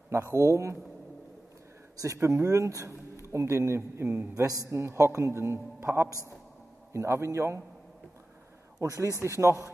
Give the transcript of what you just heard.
Nach Rom, sich bemühend um den im Westen hockenden Papst in Avignon und schließlich noch